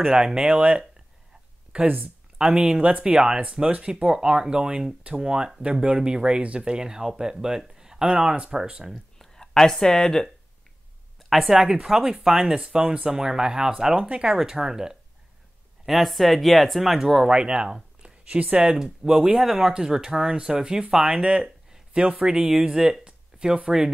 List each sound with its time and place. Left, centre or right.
0.0 s speech: centre
0.5 s speech: right
9.2 s a sound: centre
9.9 s speech: centre
11.1 s a sound: centre
11.5 s speech: centre
14.0 s speech: right
14.3 s speech: centre
15.8 s speech: centre
17.3 s speech: right
18.0 s speech: right
18.8 s speech: centre